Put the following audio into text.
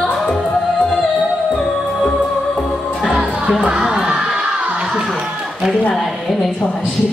觉得好看，好，谢谢。那接下来，哎，没错，还是。